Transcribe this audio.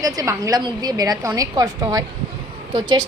গেছে, বাংলা মুখ দিয়ে বেরাতে অনেক কষ্ট হয়। তো চেষ্টা।